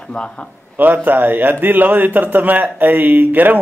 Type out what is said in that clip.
Maaha. Waa tahay, haddii labadii tartame ay garan.